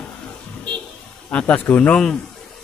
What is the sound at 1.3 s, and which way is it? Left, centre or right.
Speech, left.